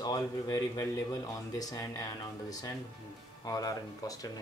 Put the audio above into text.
All very well labeled on this end and on this end. All are in positive.